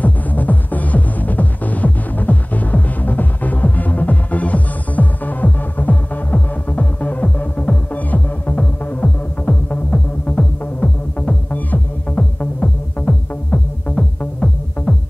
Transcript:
(no speech)